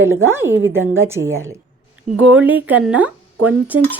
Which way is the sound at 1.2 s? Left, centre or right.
Right.